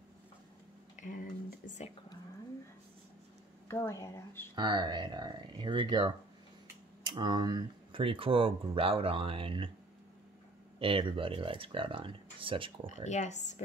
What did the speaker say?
And Zekrom. Go ahead, Ash. Alright, here we go. Pretty cool Groudon. Everybody likes Groudon. Such a cool card. Yes.